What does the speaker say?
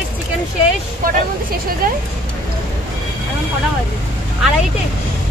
Chicken শেষ। কটার মধ্যে শেষ হয়ে যায়? এখন কটা বাজে? 2:30।